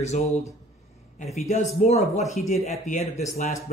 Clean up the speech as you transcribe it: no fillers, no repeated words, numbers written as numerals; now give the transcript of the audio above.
Years old. And if he does more of what he did at the end of this last